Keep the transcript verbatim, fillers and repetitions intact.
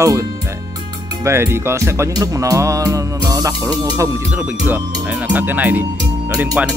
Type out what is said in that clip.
Lâu rồi. Đấy. Về thì có sẽ có những lúc mà nó nó, nó đọc, có lúc nó không thì rất là bình thường. Đấy là các cái này thì nó liên quan đến.